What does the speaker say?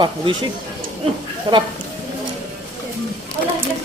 Bugishi. Sarap.